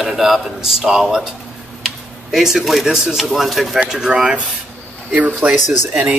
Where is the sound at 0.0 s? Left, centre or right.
Centre.